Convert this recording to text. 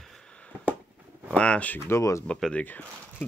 A másik dobozba pedig.